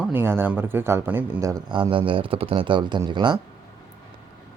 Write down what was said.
நீங்கள் அந்த நம்பருக்கு கால் பண்ணி அந்த இடத்த பற்றின தகவல் தெரிஞ்சுக்கலாம்.